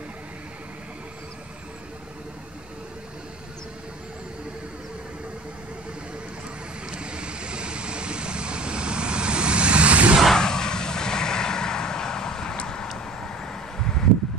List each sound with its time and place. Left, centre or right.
6.9 s vehicle: right
10.3 s vehicle: centre
12.9 s a sound: centre